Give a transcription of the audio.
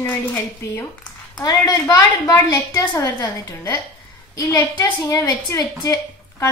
വേണ്ടി ഹെൽപ്പ് ചെയ്യും. അങ്ങനെ ഇവിടെ ഒരുപാട് ഒരുപാട് ലെറ്റേഴ്സ് അവർ തന്നിട്ടുണ്ട്. ഈ ലെറ്റേഴ്സ് ഇങ്ങനെ വെച്ച് വെച്ച്.